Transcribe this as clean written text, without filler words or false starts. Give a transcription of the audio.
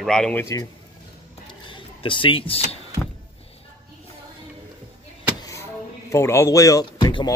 Riding with you. The seats fold all the way up and come all